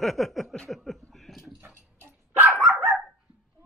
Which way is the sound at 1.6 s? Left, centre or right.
Right.